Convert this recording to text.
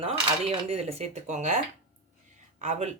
அதையும் வந்து இதில் சேர்த்துக்கோங்க. அவல்.